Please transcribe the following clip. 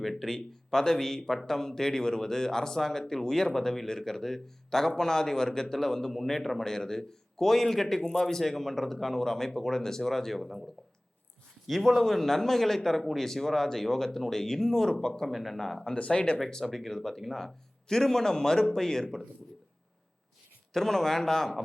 வெற்றி, பதவி பட்டம் தேடி வருவது, அரசாங்கத்தில் உயர் பதவியில் இருக்கிறது, தகப்பனாதி வர்க்கத்தில் வந்து முன்னேற்றம் அடைகிறது, கோயில் கட்டி கும்பாபிஷேகம் பண்ணுறதுக்கான ஒரு அமைப்பை கூட இந்த சிவராஜ யோகம் தான் கொடுக்கும். இவ்வளவு நன்மைகளை தரக்கூடிய சிவராஜ யோகத்தினுடைய இன்னொரு பக்கம் என்னன்னா, அந்த சைடு எஃபெக்ட்ஸ் அப்படிங்கிறது பார்த்தீங்கன்னா திருமண மறுப்பை ஏற்படுத்தக்கூடியது. திருமணம் வேண்டாம்.